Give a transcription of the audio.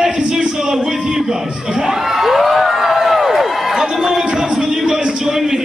Kazoo solo with you guys, okay? When the moment comes, will you guys join me?